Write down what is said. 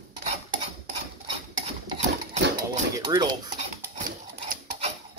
That I want to get rid of.